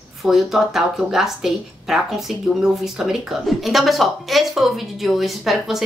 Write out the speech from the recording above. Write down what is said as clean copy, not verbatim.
Foi o total que eu gastei pra conseguir o meu visto americano. Então, pessoal, esse foi o vídeo de hoje. Espero que vocês